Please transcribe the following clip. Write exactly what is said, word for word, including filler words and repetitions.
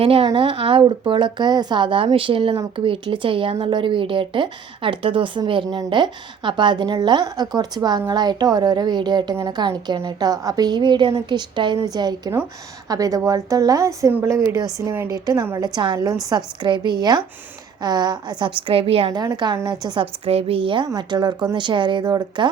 എങ്ങനെയാണ് ആ ഉടുപ്പുകളൊക്കെ സാധാ മെഷീനിൽ നമുക്ക് വീട്ടിൽ ചെയ്യാമെന്നുള്ളൊരു വീഡിയോ ആയിട്ട് അടുത്ത ദിവസം വരുന്നുണ്ട്. അപ്പോൾ അതിനുള്ള കുറച്ച് ഭാഗങ്ങളായിട്ട് ഓരോരോ വീഡിയോ ആയിട്ട് ഇങ്ങനെ കാണിക്കുകയാണ് കേട്ടോ. അപ്പോൾ ഈ വീഡിയോ നിങ്ങൾക്ക് ഇഷ്ടമായി എന്ന് വിചാരിക്കുന്നു. അപ്പോൾ ഇതുപോലത്തുള്ള സിമ്പിൾ വീഡിയോസിന് വേണ്ടിയിട്ട് നമ്മളുടെ ചാനലൊന്ന് സബ്സ്ക്രൈബ് ചെയ്യുക. സബ്സ്ക്രൈബ് ചെയ്യാണ്ടാണ് കാണുന്നത് വെച്ചാൽ സബ്സ്ക്രൈബ് ചെയ്യുക, മറ്റുള്ളവർക്കൊന്ന് ഷെയർ ചെയ്ത് കൊടുക്കുക.